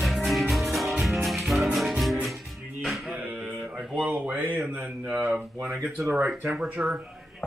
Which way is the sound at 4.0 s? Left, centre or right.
Right.